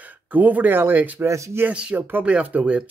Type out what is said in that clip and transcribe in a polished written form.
Go over to AliExpress. Yes, you'll probably have to wait.